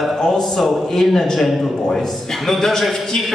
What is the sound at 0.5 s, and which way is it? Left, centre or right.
A man's voice, centre.